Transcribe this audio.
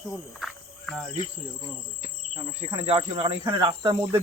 করবে না, রিস্ক হয়ে যাবে কোনোভাবে, কারণ সেখানে যাওয়া ঠিক হবে না, কারণ এখানে রাস্তার মধ্যে।